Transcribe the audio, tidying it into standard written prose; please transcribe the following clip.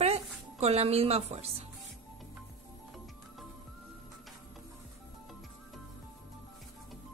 Con la misma fuerza.